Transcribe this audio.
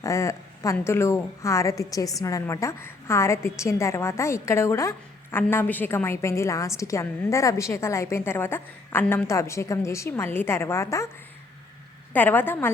పంతులు హారతి ఇచ్చేస్తున్నాడు అనమాట. హారతి ఇచ్చిన తర్వాత ఇక్కడ కూడా అన్నాభిషేకం అయిపోయింది. లాస్ట్కి అందరు అభిషేకాలు అయిపోయిన తర్వాత అన్నంతో అభిషేకం చేసి మళ్ళీ తర్వాత మళ్ళీ.